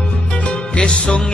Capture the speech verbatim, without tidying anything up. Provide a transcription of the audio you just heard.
Que son.